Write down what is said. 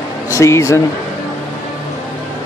Season.